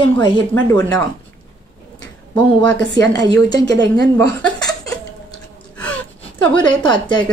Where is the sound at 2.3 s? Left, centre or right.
Right.